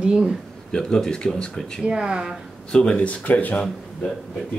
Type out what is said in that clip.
Yeah, because they keep on scratching. Yeah. So when they scratch, that bacteria.